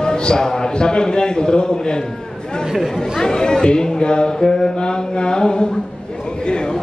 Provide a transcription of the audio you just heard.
Siapa yang menyanyi itu? Terus aku menyanyi. Tinggal kenangan.